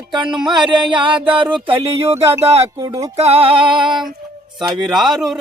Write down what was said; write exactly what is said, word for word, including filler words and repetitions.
ಕಣ್ಮರೆಯಾದರು ಕಲಿಯುಗದ ಕುಡುಕ, ಸಾವಿರಾರು.